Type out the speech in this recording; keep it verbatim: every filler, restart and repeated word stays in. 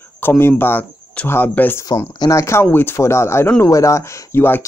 coming back to her best form, and I can't wait for that. I don't know whether you are.